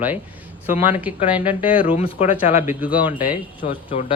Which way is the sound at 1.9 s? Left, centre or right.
Left.